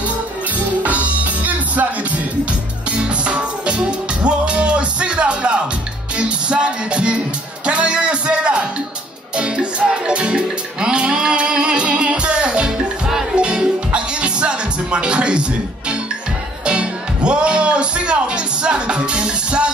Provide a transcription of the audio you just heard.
Insanity. Whoa, sing it out loud. Insanity. Can I hear you say that? Insanity. Yeah. Insanity, man, crazy. Whoa, sing out insanity. Insanity.